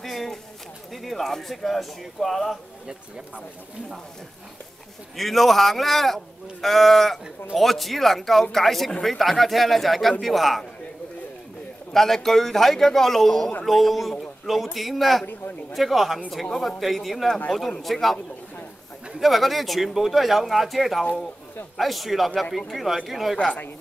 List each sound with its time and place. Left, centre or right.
0.0 s a sound: centre
1.0 s a man's voice: centre
5.1 s a man's voice: centre
11.9 s a man's voice: centre
19.1 s a man's voice: centre